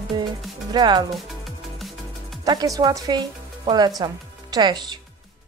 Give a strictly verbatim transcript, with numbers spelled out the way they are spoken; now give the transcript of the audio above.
W realu. Tak jest łatwiej, polecam. Cześć!